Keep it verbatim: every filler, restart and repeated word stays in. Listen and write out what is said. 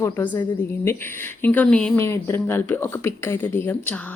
Photos అయితే దిగింది. ఇంకా నేను మేమిద్దరం కలిపి ఒక పిక్ అయితే దిగాం. చాలా.